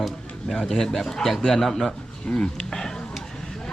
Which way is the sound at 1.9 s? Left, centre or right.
Left.